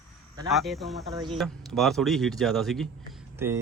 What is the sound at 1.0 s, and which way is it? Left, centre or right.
Speech, centre.